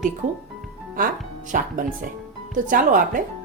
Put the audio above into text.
તીખું આ શાક બનશે. તો ચાલો આપણે.